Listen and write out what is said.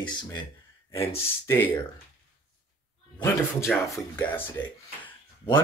Basement and stair. Wonderful job for you guys today.